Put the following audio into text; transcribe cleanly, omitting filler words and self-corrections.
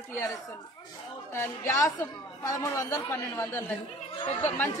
TRS వాళ్ళు. Gas 1300 1200 మంచి.